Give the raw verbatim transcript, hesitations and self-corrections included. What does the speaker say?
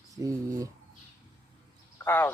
สี่ เก้า